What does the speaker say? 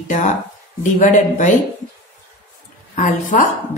Divided by alpha.